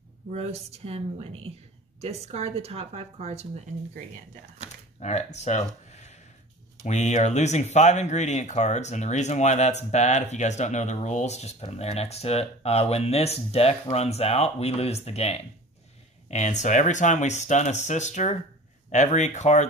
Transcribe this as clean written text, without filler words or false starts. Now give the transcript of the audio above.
Roast Tim Winnie. Discard the top 5 cards from the ingredient deck. All right, so we are losing 5 ingredient cards, and the reason why that's bad, if you guys don't know the rules, just put them there next to it. When this deck runs out, we lose the game. And so every time we stun a sister, every card